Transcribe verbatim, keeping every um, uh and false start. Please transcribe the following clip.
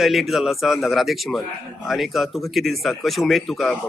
Elect जाल्लो आसा नगराध्यक्ष म्हण, आनीक तुका कितें दिसता, कशी उमेद तुका?